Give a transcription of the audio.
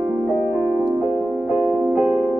(no speech)